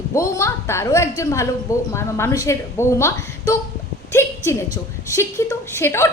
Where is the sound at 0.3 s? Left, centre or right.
Centre.